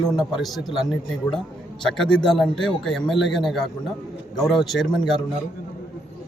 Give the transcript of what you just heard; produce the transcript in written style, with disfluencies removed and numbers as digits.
ఉన్న పరిస్థితులన్నింటినీ కూడా చక్కదిద్దాలంటే ఒక ఎమ్మెల్యేగానే కాకుండా గౌరవ చైర్మన్ గారు ఉన్నారు.